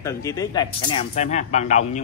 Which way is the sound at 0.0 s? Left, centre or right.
Centre.